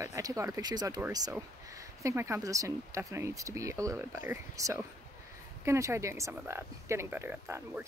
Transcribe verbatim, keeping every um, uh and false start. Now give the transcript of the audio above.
But I take a lot of pictures outdoors, so I think my composition definitely needs to be a little bit better. So I'm gonna try doing some of that, getting better at that and working.